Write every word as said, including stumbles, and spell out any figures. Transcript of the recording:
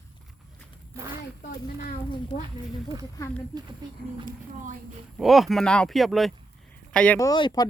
ได้ต่อยมะนาวหงกว่าเลยนะพอจะทำน้ำพริกกะปิมีพลอยดิ โอ้มะนาวเพียบเลย ใครอยากเอ้ยพอ